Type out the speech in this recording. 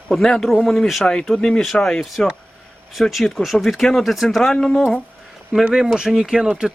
Одне другому не мішає, тут не мішає, все чітко. Щоб відкинути центральну ногу, ми вимушені кинути.